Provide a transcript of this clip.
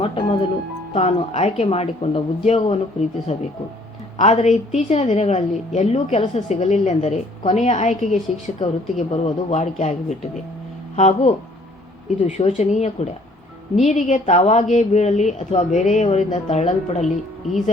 ಮೊಟ್ಟ ಮೊದಲು ತಾನು ಆಯ್ಕೆ ಮಾಡಿಕೊಂಡ ಉದ್ಯೋಗವನ್ನು ಪ್ರೀತಿಸಬೇಕು. ಆದರೆ ಇತ್ತೀಚಿನ ದಿನಗಳಲ್ಲಿ ಎಲ್ಲೂ ಕೆಲಸ ಸಿಗಲಿಲ್ಲೆಂದರೆ ಕೊನೆಯ ಆಯ್ಕೆಗೆ ಶಿಕ್ಷಕ ವೃತ್ತಿಗೆ ಬರುವುದು ವಾಡಿಕೆ ಆಗಿಬಿಟ್ಟಿದೆ. ಹಾಗೂ ಇದು ಶೋಚನೀಯ ಕೂಡ. ನೀರಿಗೆ ತಾವಾಗಿಯೇ ಬೀಳಲಿ ಅಥವಾ ಬೇರೆಯವರಿಂದ ತಳ್ಳಲ್ಪಡಲಿ, ಈಜ.